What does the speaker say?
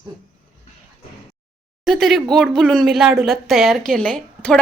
तरी गोड बोलून मी लाडूला तयार केलंय थोडा.